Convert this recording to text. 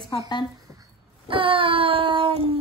Pop Ben?